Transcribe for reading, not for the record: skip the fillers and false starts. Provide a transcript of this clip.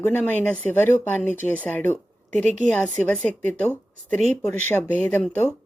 గుణమైన శివరూపాన్ని చేశాడు. తిరిగి ఆ శివశక్తితో స్త్రీ పురుష భేదంతో